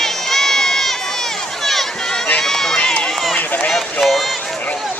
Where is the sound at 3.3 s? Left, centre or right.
Left.